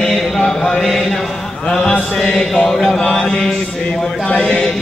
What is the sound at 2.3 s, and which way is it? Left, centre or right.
Mantra, centre.